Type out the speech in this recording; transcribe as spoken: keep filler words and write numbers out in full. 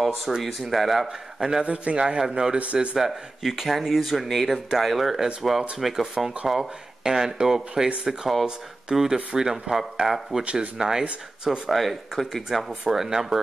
Also using that app. Another thing I have noticed is that you can use your native dialer as well to make a phone call, and it will place the calls through the FreedomPop app, which is nice. So if I click example for a number,